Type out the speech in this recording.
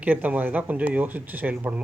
ஏற்ற மாதிரி தான் கொஞ்சம் யோசித்து செயல்படணும்.